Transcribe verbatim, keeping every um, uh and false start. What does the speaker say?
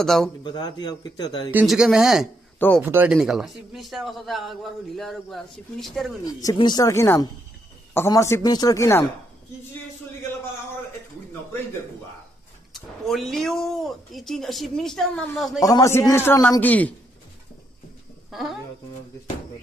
बताओ। बता दिया, कितने होता है? तिनसुकिया में है तो फोटो आईडी निकालो। চিফ মিনিষ্টাৰ কথা একবাৰ সুধিলে আৰু একবাৰ চিফ মিনিষ্টাৰ কোনি? চিফ মিনিষ্টাৰ কি নাম? অসমৰ চিফ মিনিষ্টাৰ কি নাম? পলিও চিফ মিনিষ্টাৰৰ নাম নাজানে। অসমৰ চিফ মিনিষ্টাৰৰ নাম কি?